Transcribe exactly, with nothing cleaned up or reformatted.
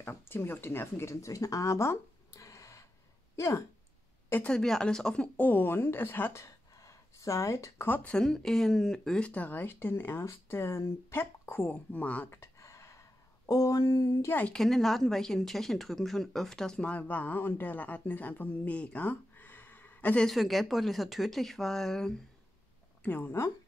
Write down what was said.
Ja, ziemlich auf die Nerven geht inzwischen. Aber ja, jetzt hat wieder alles offen und es hat seit kurzem in Österreich den ersten Pepco-Markt. Und ja, ich kenne den Laden, weil ich in Tschechien drüben schon öfters mal war und der Laden ist einfach mega. Also er ist für den Geldbeutel ist er tödlich, weil, ja, ne?